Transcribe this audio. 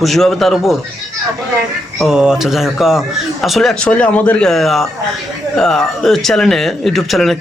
খুশি হবে তার উপর। ও আচ্ছা, যাই হোক, আসলে অ্যাকচুয়ালি আমাদের চ্যানেলে, ইউটিউব চ্যানেলে।